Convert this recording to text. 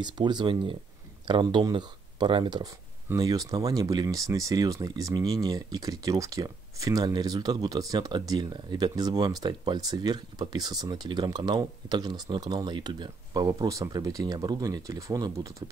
Использовании рандомных параметров. На ее основании были внесены серьезные изменения и корректировки. Финальный результат будет отснят отдельно. Ребят, не забываем ставить пальцы вверх и подписываться на телеграм-канал и также на основной канал на YouTube. По вопросам приобретения оборудования телефоны будут в